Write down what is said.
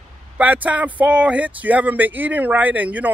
By the time fall hits, you haven't been eating right and you don't